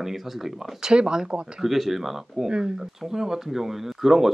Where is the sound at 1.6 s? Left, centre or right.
Centre.